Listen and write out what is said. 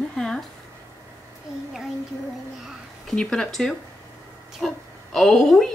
And a half. 9, 2 and a half. Can you put up 2? 2. Oh.